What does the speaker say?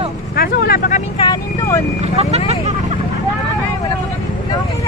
Kaso wala pa kaming kanin doon. Wala pa kaming ulam. Okay.